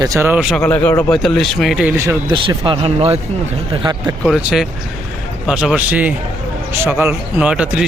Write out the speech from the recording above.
এছাড়াও সকাল 11টা 45 মিনিটে ইলিশের উদ্দেশ্যে ফারহান 9 ঘাট ত্যাগ করেছে। পাশাপাশি সকাল 9টা 30।